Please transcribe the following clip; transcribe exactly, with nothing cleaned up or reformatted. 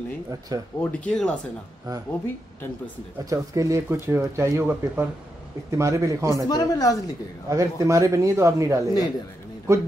नहीं। अच्छा। वो डिक्की ग्लास है ना, हाँ। वो भी टेन परसेंट है। अच्छा, उसके लिए कुछ चाहिए होगा पेपर, इस्तिमारे पे लिखा होना चाहिए। इस्तिमारे में लाजम लिखेगा। अगर इस्तिमारे पे नहीं है तो आप नहीं डालेगा? नहीं डालेगा, नहीं। कुछ।